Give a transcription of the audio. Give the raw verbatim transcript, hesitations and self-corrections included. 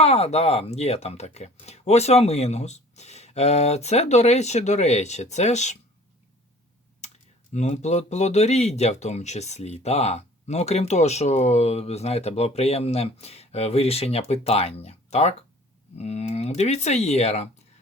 Да, є там таке. Ось вам Інгус. Е, Це, до речі, до речі, це ж. Ну, плодоріддя в тому числі, так. Ну, крім того, що, знаєте, було приємне е, вирішення питання, так? Дивіться, Єра.